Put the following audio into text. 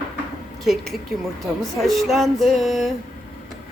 Keklik yumurtamız haşlandı.